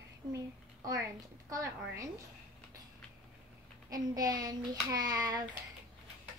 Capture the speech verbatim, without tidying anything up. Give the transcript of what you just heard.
Orange. It's color orange. And then we have